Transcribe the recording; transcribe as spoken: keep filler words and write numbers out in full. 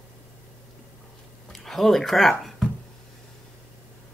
Holy crap.